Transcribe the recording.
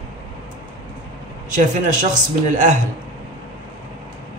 شايف هنا شخص من الأهل.